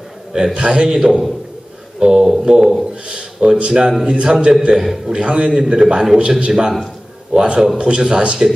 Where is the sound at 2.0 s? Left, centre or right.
Centre.